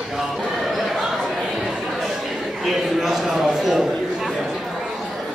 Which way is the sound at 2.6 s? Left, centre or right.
Centre.